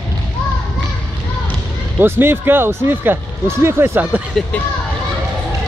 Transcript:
Усмивка, усмивка, усмихвай се.